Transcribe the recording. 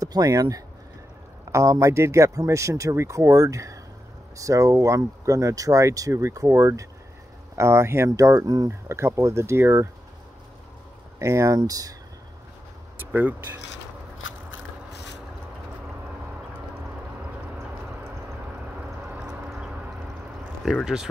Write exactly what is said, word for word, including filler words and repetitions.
The plan. Um, I did get permission to record, so I'm gonna try to record uh, him darting a couple of the deer and spooked. They were just